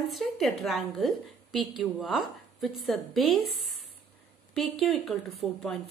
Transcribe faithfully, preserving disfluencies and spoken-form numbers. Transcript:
Construct a triangle P Q R which the base P Q equal to four point.